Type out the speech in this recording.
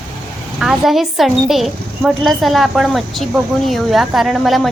आज आहे संडे, म्हटलं चला आपण मच्छी बघून येऊया, कारण मला.